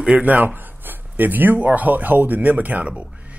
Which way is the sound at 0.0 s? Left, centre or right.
Right.